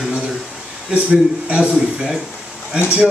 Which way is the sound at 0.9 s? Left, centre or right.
Right.